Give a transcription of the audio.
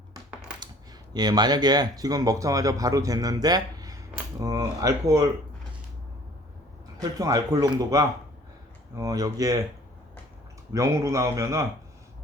예, 만약에 지금 먹자마자 바로 됐는데 혈중 알코올 농도가 여기에 0으로 나오면은.